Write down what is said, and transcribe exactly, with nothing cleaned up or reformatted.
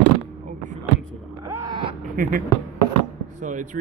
Oh, shoot, I'm so ah! So it's.